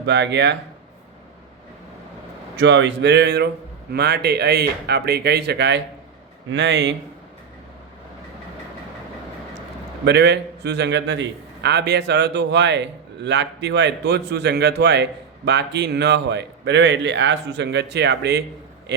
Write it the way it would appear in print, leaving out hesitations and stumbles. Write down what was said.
ભાગ્યા 24, બરાબર મિત્રો? માટે અહીં આપણે કહી શકાય નહીં, બરાબર? સુસંગત નથી. આ બે શરતો હોય, લાગતી હોય તો જ સુસંગત હોય, બાકી ન હોય, બરાબર? એટલે આ સુસંગત છે આપણે.